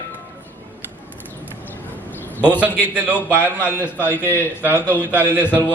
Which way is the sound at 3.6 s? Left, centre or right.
Left.